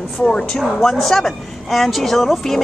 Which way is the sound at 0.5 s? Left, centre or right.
Centre.